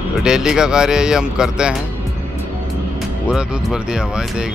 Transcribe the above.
तो डेली का कार्य ये हम करते हैं। पूरा दूध भर दिया हुआ है, देख।